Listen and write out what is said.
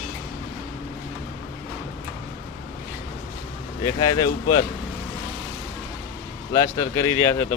દેખાય છે ઉપર પ્લાસ્ટર કરી રહ્યા છે.